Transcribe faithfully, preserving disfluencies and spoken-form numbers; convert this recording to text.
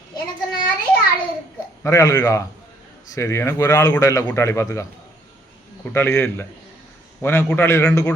எனக்கு நிறைய ஆள் இருக்கு. நிறைய ஆள் இருக்கா? சரி, எனக்கு ஒரு ஆள் கூட இல்லை கூட்டாளி. பார்த்துக்கா, கூட்டாளியே இல்லை. உனக்கு கூட்டாளி ரெண்டு.